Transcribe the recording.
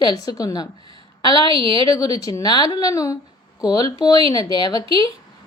తెలుసుకుందాం. అలా ఏడుగురు చిన్నారులను కోల్పోయిన దేవకి.